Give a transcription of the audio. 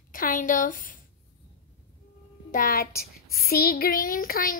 Kind of that sea green kind.